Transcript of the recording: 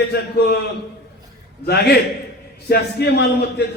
जागेत शासकीय मालमत्तेत.